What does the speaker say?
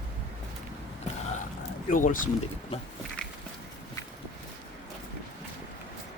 요걸 쓰면 되겠구나.